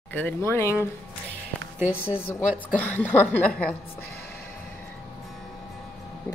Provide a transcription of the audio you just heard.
Good morning. This is what's going on in our house.